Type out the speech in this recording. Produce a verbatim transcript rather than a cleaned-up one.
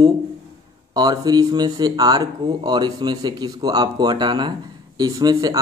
और फिर इसमें से आर को और इसमें से किसको आपको हटाना है, इसमें से।